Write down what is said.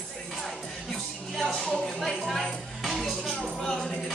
You see me out smoking late night. Please don't try to rub, nigga.